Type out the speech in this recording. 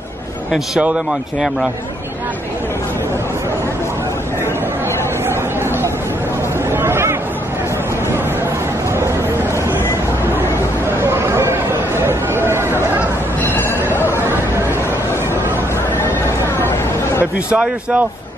and show them on camera. If you saw yourself,